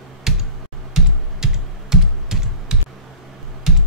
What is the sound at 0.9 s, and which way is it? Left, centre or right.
Computer keyboard, centre.